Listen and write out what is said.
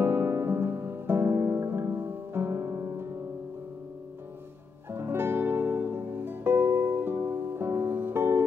(no speech)